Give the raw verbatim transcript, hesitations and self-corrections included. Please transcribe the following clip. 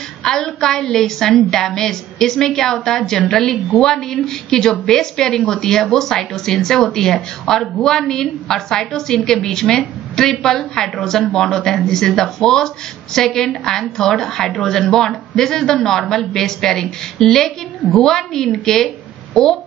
Alkylation damage. इसमें क्या होता है, जनरली गुआनिन की जो बेस पेयरिंग होती है वो साइटोसिन से होती है और गुआनिन और साइटोसिन के बीच में triple hydrogen bond होते हैं। This is the first, second and third hydrogen bond. This is the normal base pairing. लेकिन गुआनिन के ओ।